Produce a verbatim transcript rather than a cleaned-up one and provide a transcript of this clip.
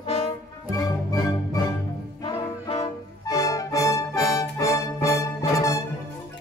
(no speech)